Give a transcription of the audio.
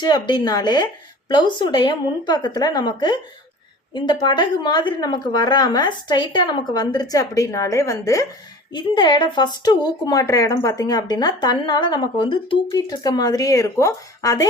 அப்படின்னாலே பிளவுஸுடைய முன்பக்கத்தில் நமக்கு இந்த படகு மாதிரி நமக்கு வராமல் ஸ்ட்ரைட்டாக நமக்கு வந்துருச்சு அப்படின்னாலே வந்து இந்த இடம் ஃபஸ்ட்டு ஊக்கு மாட்டுற இடம் பார்த்தீங்க அப்படின்னா தன்னால் நமக்கு வந்து தூக்கிட்டு இருக்க மாதிரியே இருக்கும். அதே.